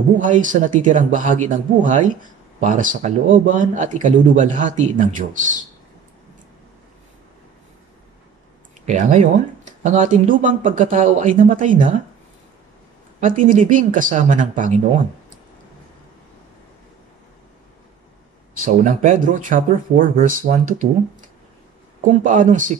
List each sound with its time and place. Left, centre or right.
0.2 s speech: right
8.8 s speech: right
13.2 s speech: right
18.6 s speech: right
22.2 s speech: right